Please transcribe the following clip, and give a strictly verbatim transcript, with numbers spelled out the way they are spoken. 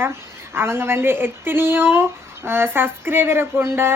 அவங்க வந்து எத்தனையோ சப்ஸ்கிரைபரை கொண்ட.